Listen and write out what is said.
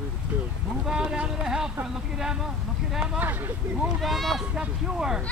Move out, Emma, to help her. Look at Emma. Look at Emma. Move, Emma. Step to her.